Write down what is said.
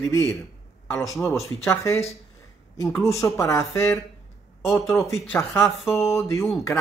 A los nuevos fichajes, incluso para hacer otro fichajazo de un crack.